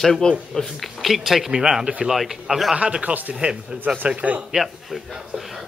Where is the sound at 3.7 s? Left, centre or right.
Right.